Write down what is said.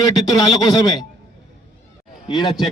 పెట్టిస్తున్నారు వాళ్ళ కోసమే. ఈడ.